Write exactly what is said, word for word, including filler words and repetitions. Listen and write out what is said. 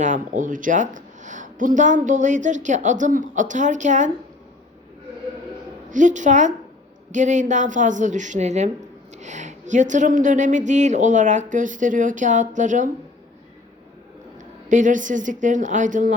Olacak. Bundan dolayıdır ki adım atarken lütfen gereğinden fazla düşünelim. Yatırım dönemi değil olarak gösteriyor kağıtlarım. Belirsizliklerin aydınlanması.